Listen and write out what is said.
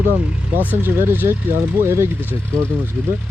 Buradan basıncı verecek, yani bu eve gidecek gördüğünüz gibi.